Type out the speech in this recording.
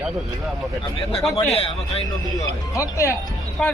આ મહેતા કબાડિયા, આમાં કાંઈ ન બીજું આવે. 70.